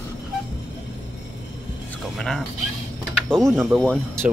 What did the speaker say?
It's coming out. Oh, number one. So